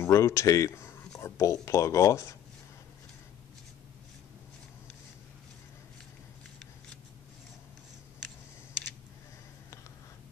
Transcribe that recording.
Rotate our bolt plug off.